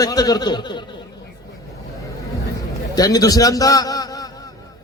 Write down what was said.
व्यक्त करतो. त्यांनी दुसऱ्यांदा.